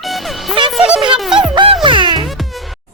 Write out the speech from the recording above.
শাশুড়ি ভার্সেস বৌমা।